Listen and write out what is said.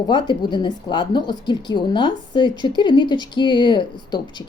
Ховати буде нескладно, оскільки у нас 4 ниточки стовпчиків.